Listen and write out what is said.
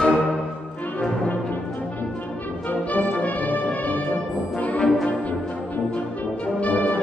(no speech)